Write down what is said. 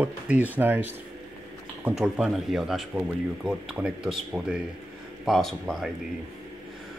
This nice control panel here, dashboard, where you got connectors for the power supply, the